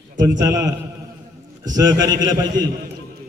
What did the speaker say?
पंचाला सहकार्य केलं पाहिजे.